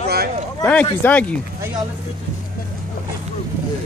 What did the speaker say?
Thank you, thank you. Hey, y'all, let's get this.